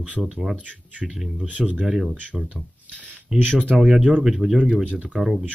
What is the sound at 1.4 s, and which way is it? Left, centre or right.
Speech, right.